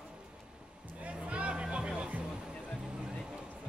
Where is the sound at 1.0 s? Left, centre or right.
Right.